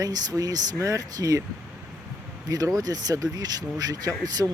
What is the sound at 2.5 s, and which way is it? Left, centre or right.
Speech, right.